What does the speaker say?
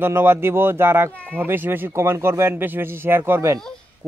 ধন্যবাদ দিব যারা বেশি বেশি কমেন্ট করবেন, বেশি বেশি শেয়ার করবেন।